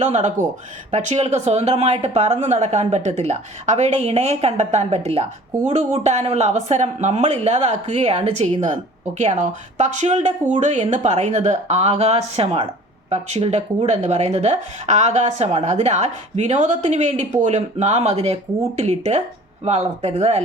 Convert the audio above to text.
നടക്കുമോ? പക്ഷികൾക്ക് സ്വതന്ത്രമായിട്ട് പറന്ന് നടക്കാൻ പറ്റത്തില്ല. അവയുടെ ഇണയെ കണ്ടെത്താൻ പറ്റില്ല. കൂടുകൂട്ടാനുള്ള അവസരം നമ്മൾ ഇല്ലാതാക്കുകയാണ് ചെയ്യുന്നത്. ഓക്കെയാണോ? പക്ഷികളുടെ കൂട് എന്ന് പറയുന്നത് ആകാശമാണ്. പക്ഷികളുടെ കൂടെന്ന് പറയുന്നത് ആകാശമാണ്. അതിനാൽ വിനോദത്തിന് വേണ്ടി പോലും നാം അതിനെ കൂട്ടിലിട്ട് വളർത്തരുത്.